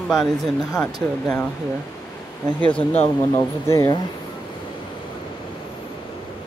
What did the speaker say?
Somebody's in the hot tub down here. And here's another one over there.